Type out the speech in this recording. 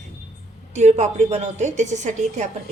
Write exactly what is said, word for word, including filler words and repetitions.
तीळ पापडी बनवतोय. त्याच्यासाठी इथे आपण.